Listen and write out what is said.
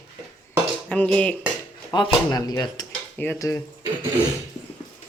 ನಮಗೆ ಆಪ್ಷನಲ್ ಇವತ್ತು. ಇವತ್ತು.